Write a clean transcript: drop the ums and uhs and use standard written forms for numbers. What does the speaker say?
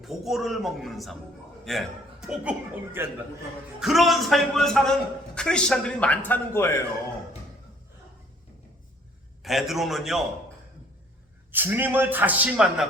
복어를 먹는 삶. 예, 복어 먹는 게 아니라 그런 삶을 사는 크리스천들이 많다는 거예요. 베드로는요, 주님을 다시 만나.